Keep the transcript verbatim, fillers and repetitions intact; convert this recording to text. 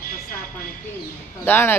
દાણા.